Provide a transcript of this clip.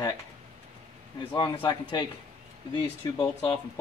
Heck, as long as I can take these two bolts off and pull.